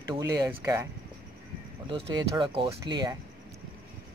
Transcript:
2 layers का है और दोस्तों ये थोड़ा कॉस्टली है।